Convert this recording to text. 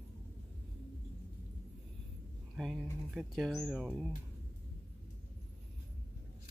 Hay cái chơi rồi.